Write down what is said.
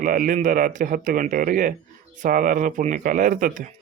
ಅಲ್ಲಿಂದ ರಾತ್ರಿ 10 ಗಂಟೆವರೆಗೆ ಸಾಧಾರಣ ಪುಣ್ಯಕಾಲ ಇರ್ತತೆ.